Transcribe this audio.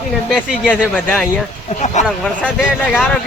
બેસી ગયા છે બધા અહીંયા. થોડોક વરસાદ છે એટલે ગારો.